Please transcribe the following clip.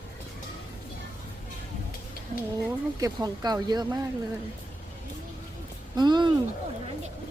โอ้โหเขาเก็บของเก่าเยอะมากเลย อืม